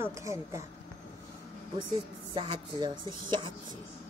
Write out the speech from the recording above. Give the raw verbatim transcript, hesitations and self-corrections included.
有看到，不是沙子哦，是虾子。